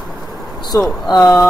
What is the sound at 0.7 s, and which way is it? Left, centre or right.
Speech, left.